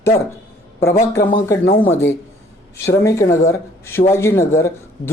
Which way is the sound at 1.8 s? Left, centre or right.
Centre.